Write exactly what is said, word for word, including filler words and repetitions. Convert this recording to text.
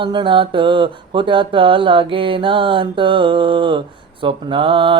अंगणात होत्याचा लागेना अंत. स्वप्नात.